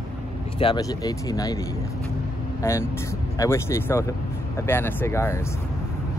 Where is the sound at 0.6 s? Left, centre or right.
Centre.